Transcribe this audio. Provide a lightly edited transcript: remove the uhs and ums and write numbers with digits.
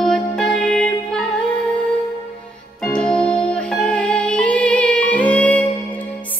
तरफा तो है ये।